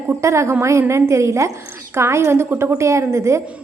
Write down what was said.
குட்டை ரகமாக என்னன்னு தெரியல, காய் வந்து குட்டை குட்டையாக இருந்தது.